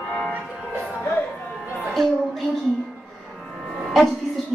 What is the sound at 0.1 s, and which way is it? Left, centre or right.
Music, centre.